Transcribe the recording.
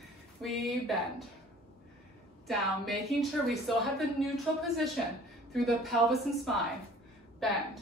We bend. Down, making sure we still have the neutral position through the pelvis and spine. Bend.